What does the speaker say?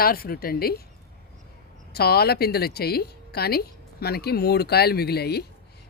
Star fruit అండి. చాలా పిందెలు వచ్చాయి, కానీ మనకి 3 కాయలు మిగిలాయి.